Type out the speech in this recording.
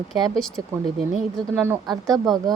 Cabbage ತಗೊಂಡಿದ್ದೀನಿ. ಇದ್ರದ್ದು ನಾನು ಅರ್ಧ ಭಾಗ.